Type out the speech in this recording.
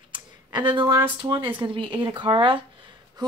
And then the last one is going to be Adikara, who